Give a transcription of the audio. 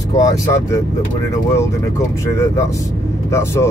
It's quite sad that we're in a world, in a country that sort